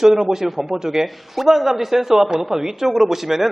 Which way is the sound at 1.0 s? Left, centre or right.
Centre.